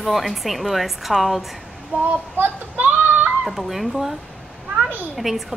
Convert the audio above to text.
In St. Louis called the Balloon Glow. Mommy. I think it's called.